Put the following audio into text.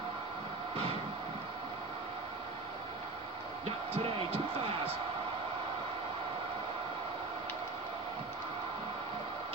Not today, too fast.